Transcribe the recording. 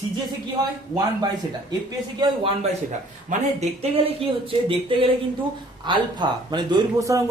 CGS এ কি হয়? 1 by সেটা। এফপিএস এ কি হয়? 1 বাই সেটা। মানে দেখতে গেলে কি হচ্ছে, দেখতে গেলে কিন্তু আলফা মানে দৈর্ঘ্য প্রসারণ।